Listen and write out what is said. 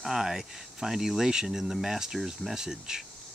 I find elation in the Master's message.